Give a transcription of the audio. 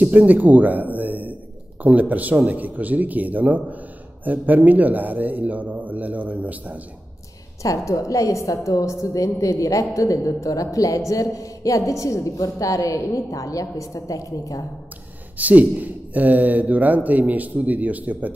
Si prende cura con le persone che così richiedono per migliorare la loro emostasi. Certo, lei è stato studente diretto del dottor Upledger e ha deciso di portare in Italia questa tecnica. Sì, durante i miei studi di osteopatia